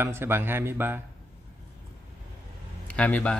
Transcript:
Sẽ bằng 23. 23.